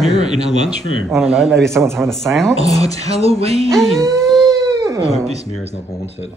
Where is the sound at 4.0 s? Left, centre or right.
Centre.